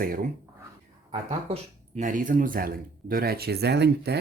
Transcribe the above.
Сиру, а також нарізану зелень. До речі, зелень теж.